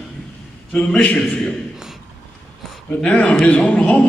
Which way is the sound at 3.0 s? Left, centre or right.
Left.